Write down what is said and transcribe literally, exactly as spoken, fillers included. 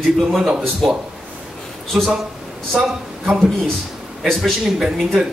Development of the sport. So some some companies, especially in badminton,